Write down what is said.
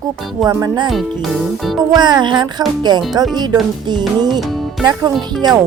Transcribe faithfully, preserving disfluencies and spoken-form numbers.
กรุ๊ปทัวร์มานั่งกิ๋น เพราะว่าฮ้านข้าวแก๋งเก้าอี้ดนตรีนี้ นักท่องเที่ยว